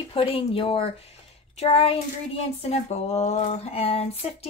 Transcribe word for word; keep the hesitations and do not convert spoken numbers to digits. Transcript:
Putting your dry ingredients in a bowl and sifting.